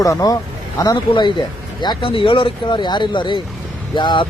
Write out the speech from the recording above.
ಕೂಡ ಅನನುಕೂಲ ಇದೆ. ಯಾಕಂದ್ರೆ ಹೇಳೋರು ಕೇಳೋರು ಯಾರಿಲ್ಲ ರೀ.